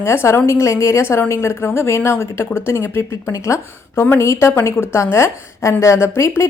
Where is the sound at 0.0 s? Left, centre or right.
Left.